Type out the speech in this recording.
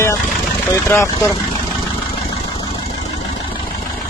Той трактор.